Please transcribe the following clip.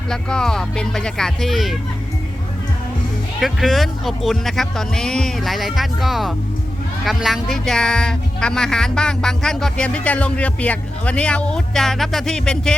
แล้วก็เป็นบรรยากาศที่ ครึกครื้นอบอุ่นนะครับ ตอนนี้หลาย ๆ ท่านก็ กำลังที่จะทำอาหารบ้างบางท่านก็เตรียมที่จะลงเรือเปียก วันนี้อาวุธจะรับหน้าที่เป็นเช